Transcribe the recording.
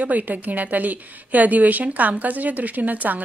बैठक घेण्यात आली. हे अधिवेशन कामकाजाच्या दृष्टीनं चांगलं.